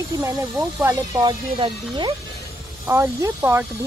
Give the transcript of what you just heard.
कि मैंने वो वाले पॉट भी रख दिए और ये पॉट भी।